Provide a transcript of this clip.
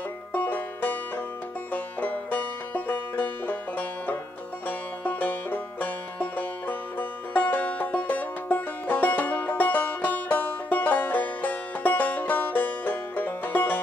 (no speech)